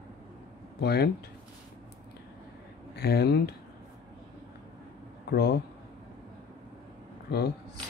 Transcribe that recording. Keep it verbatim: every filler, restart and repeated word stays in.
Point and cro cross.